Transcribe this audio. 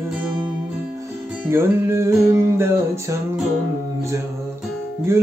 Gönlümde açan gonca gül.